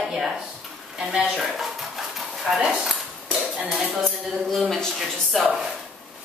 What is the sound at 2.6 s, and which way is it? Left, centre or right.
Speech, centre.